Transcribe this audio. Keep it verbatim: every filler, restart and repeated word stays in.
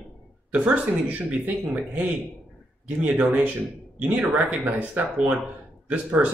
The first thing that you shouldn't be thinking, like, hey, give me a donation. You need to recognize, step one, this person.